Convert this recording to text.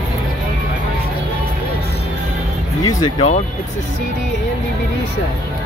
Music, dog. It's a CD and DVD set.